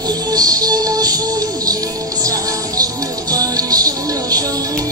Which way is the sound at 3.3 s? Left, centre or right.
Right.